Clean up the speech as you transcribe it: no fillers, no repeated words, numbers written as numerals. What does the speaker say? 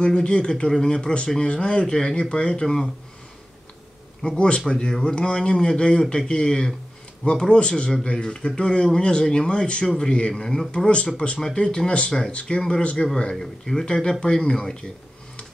Людей, которые меня просто не знают, и они поэтому, ну, Господи, вот, ну, они мне дают такие вопросы, задают, которые у меня занимают все время. Ну, просто посмотрите на сайт, с кем вы разговариваете, и вы тогда поймете.